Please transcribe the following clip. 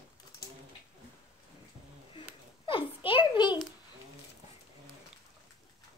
That scared me.